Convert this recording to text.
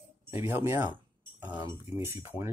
Maybe help me out. Give me a few pointers.